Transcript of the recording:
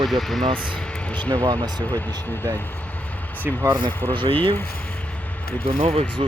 У нас жнива на сьогоднішній день. Всім гарних врожаїв і до нових зустрічей.